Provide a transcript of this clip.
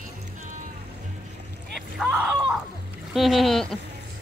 It's cold!